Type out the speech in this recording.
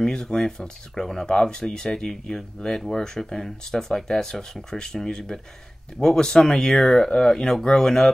Musical influences growing up. Obviously, you said you led worship and stuff like that, so some Christian music. But what was some of your, growing up?